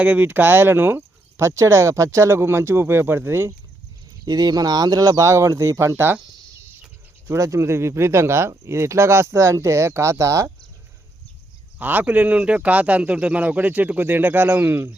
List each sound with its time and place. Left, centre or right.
0.0 s speech: right
4.3 s speech: right
7.3 s speech: right
11.8 s speech: right